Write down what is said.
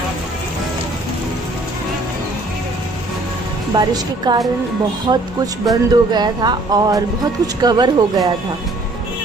बारिश के कारण बहुत कुछ बंद हो गया था और बहुत कुछ कवर हो गया था।